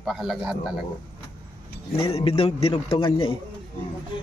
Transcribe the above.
Pahalagahan talaga. Dinugtungan niya eh.